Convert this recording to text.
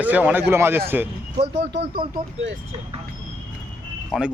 এসছে, অনেকগুলো মাছ এসছে। তোল তোল তোল তোল তোল। অনেক।